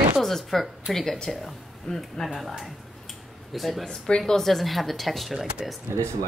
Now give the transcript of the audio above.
Sprinkles is pretty good too. I'm not gonna lie. But This is better. Sprinkles doesn't have the texture like this. Yeah, this is like.